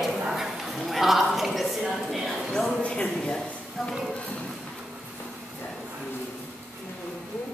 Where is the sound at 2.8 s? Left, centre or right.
Centre.